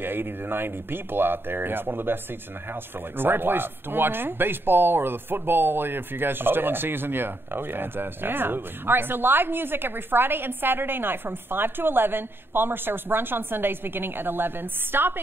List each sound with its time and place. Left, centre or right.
0.0 s speech: right